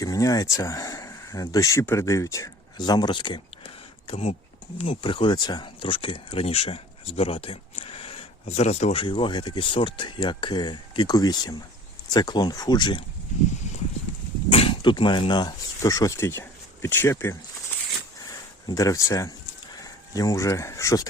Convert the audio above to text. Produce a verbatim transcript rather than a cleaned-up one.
Міняється, дощі передають, заморозки, тому, ну, приходиться трошки раніше збирати. Зараз до вашої уваги такий сорт, як Кіку вісім. Це клон Фуджі. Тут в мене на сто шостій підщепі деревце. Йому вже шостий.